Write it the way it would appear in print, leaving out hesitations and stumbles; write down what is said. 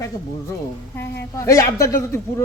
তাকে বোঝো। হ্যাঁ হ্যাঁ, এই আবদারটা যদি পুরো।